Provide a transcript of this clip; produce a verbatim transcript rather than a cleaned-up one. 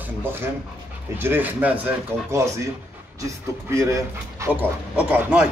ضخم، اجريه خمال زي القوقازي، جثته كبيرة. اقعد اقعد ناي.